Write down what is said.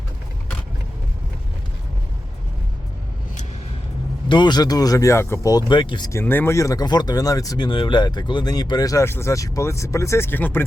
Дуже-дуже м'яко, по-аутбеківськи, неймовірно комфортно, ви навіть собі не уявляєте. Коли на ній переїжджаєш лежачих поліцейських, ну, в принципі,